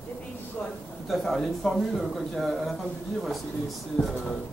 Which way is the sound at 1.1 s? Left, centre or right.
Centre.